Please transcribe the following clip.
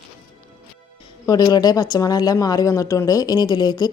പൊടികളുടെ പച്ചമണമെല്ലാം മാറി വന്നിട്ടുണ്ട്. ഇനി ഇതിലേക്ക്